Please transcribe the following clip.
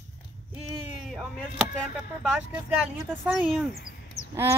E ao mesmo tempo é por baixo que as galinhas estão saindo.